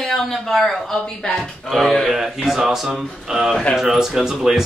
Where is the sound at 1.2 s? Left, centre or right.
Left.